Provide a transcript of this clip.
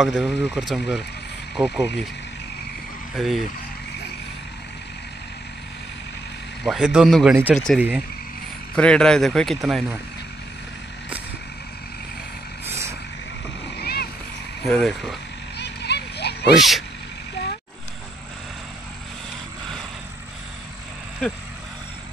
देखो क्यों कर चमकर कोको की। अरे भाई दोनों घनी चढ़चरी है। परेड ड्राइव देखो कितना इनमें, ये देखो। खुश।